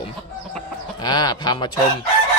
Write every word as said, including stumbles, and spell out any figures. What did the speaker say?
อ่าพามาชม